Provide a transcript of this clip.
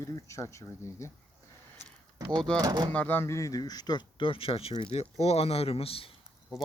Biri 3 çerçevedeydi. O da onlardan biriydi. 3 4 4 çerçeveydi. O ana arımız. O.